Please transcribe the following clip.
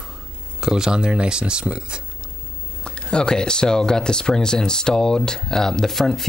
Goes on there nice and smooth. Okay, so got the springs installed. The front